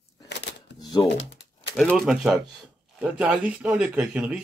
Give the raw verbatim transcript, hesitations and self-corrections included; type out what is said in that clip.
So. Was los, mein Schatz? Da, da liegt noch Leckerchen, riecht.